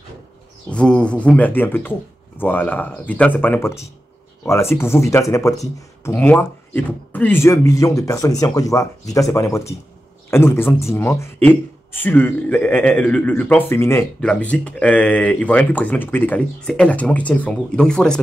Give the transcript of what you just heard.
Vous merdez un peu trop. Voilà. Vital, c'est pas n'importe qui. Voilà. Si pour vous, Vital, c'est n'importe qui, pour moi et pour plusieurs millions de personnes ici en Côte d'Ivoire, Vital, c'est pas n'importe qui. Elle nous représente dignement. Et sur le plan féminin de la musique ivoirienne, plus précisément du coupé décalé, c'est elle actuellement qui tient le flambeau. Et donc, il faut respecter.